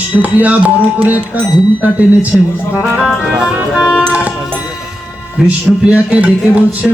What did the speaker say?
বিষ্ণুপ্রিয়া বড় করে একটা ঘুমটা টেনেছে। বিষ্ণুপ্রিয়াকে ডেকে বলছে,